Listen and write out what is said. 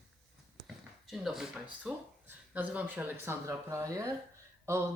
Dzień dobry Państwu. Nazywam się Aleksandra Prajer. Od